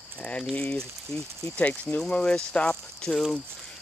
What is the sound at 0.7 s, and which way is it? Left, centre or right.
Speech, centre.